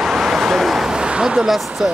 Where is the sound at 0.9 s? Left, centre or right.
Centre.